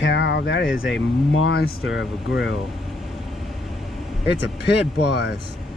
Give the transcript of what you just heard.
Cow, that is a monster of a grill. It's a pit boss.